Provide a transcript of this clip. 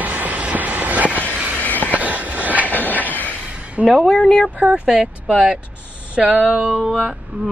Nowhere near perfect, but so